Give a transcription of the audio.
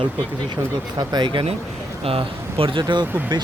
অল্প কিছু সংখ্যক ছাতা এখানে। পর্যটক খুব বেশি।